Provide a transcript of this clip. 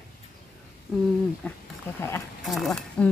อ่ะ ค่อยๆ อ่ะ ลูกอ่ะ